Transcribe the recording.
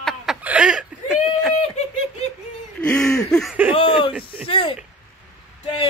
Oh shit! Damn.